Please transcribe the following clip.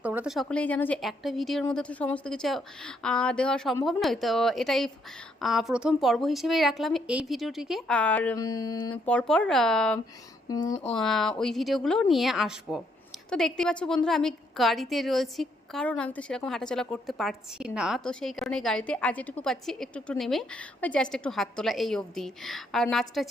তোমরা তো সকলেই জানো যে একটা ভিডিওর মধ্যে তো সমস্ত কিছু দেওয়া সম্ভব নয়, তো এটাই প্রথম পর্ব হিসেবেই রাখলাম এই ভিডিওটিকে। আর পরপর ওই ভিডিওগুলো নিয়ে আসবো। তো দেখতেই পাচ্ছ বন্ধুরা, আমি গাড়িতে রয়েছি, কারণ আমি তো সেরকম হাঁটাচলা করতে পারছি না, তো সেই কারণে গাড়িতে আজ যেটুকু পাচ্ছি একটু একটু নেমে ওই জাস্ট একটু হাত তোলা এই অবধি। আর নাচটা।